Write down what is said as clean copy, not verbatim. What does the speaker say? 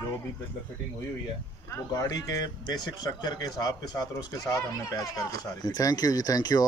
जो भी मतलब फिटिंग हुई हुई है, वो गाड़ी के बेसिक स्ट्रक्चर के हिसाब के साथ और उसके साथ हमने पैच करके सारी। Thank you ji, thank you.